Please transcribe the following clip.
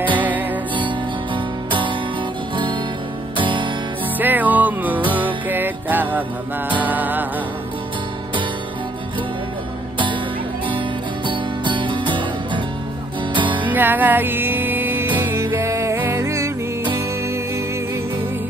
背を向けたまま。長いベルに。